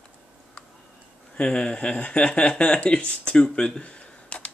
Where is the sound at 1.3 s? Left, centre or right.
Left.